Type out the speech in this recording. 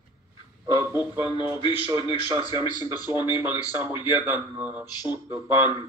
Bukvalno više od njih šansi. Ja mislim da su oni imali samo jedan šut van.